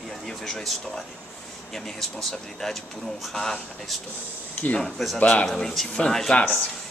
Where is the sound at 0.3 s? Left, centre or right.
Centre.